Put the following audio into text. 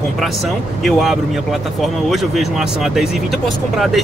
Compra ação, eu abro minha plataforma hoje, eu vejo uma ação a 10,20, eu posso comprar a